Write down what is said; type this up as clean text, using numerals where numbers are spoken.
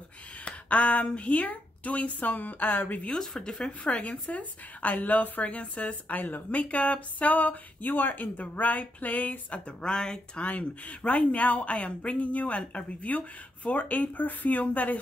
I'm here doing some reviews for different fragrances. I love fragrances. I love makeup. So you are in the right place at the right time. Right now, I am bringing you a review for a perfume that is